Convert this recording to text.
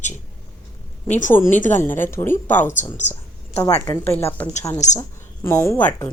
मी फोडणीत घालणार आहे थोडी, पाव चमचा. आता वाटण पहिलं आपण छान असं मऊ वाटून.